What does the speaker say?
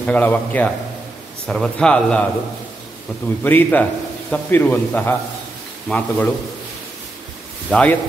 ವಾಕ್ಯ ಸರ್ವಥಾ ಅಲ್ಲ ಅದು, ಮತ್ತು ವಿಪರೀತ ತಪ್ಪಿರುವಂತಹ ಮಾತುಗಳು. ಗಾಯತ್ರಿ.